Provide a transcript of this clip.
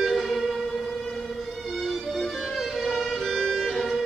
(no speech)